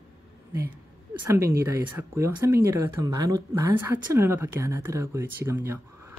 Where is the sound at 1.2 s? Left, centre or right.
Centre.